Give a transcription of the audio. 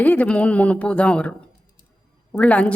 இது 3 3 பூ தான் வரும். உள்ள 5.